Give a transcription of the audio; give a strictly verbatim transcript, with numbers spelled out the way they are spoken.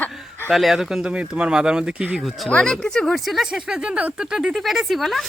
তাহলে এতক্ষণ তুমি তোমার মাথার মধ্যে কি কি ঘুরছিল বলো তো? অনেক কিছু ঘুরছিল, শেষ পর্যন্ত উত্তরটা দিতে পেরেছি বলো।